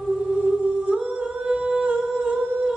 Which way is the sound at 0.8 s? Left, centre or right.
Right.